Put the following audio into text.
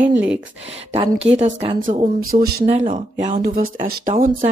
Einlegst, dann geht das Ganze umso schneller, ja, und du wirst erstaunt sein.